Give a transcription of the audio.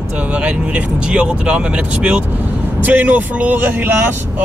We rijden nu richting Gio Rotterdam. We hebben net gespeeld. 2-0 verloren, helaas.